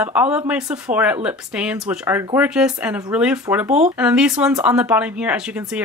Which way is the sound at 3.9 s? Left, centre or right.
Centre.